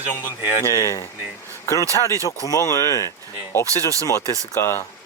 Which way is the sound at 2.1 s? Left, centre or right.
Right.